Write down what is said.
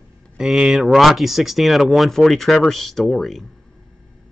And Rocky 16 out of 140, Trevor Story.